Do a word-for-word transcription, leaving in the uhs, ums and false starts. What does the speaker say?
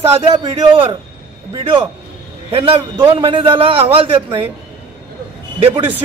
साध्या व्हिडिओवर व्हिडिओ ह्यांना दोन महिने झाला अहवाल देत नाही. डेप्युटी.